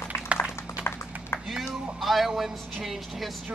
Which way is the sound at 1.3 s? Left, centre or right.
Left.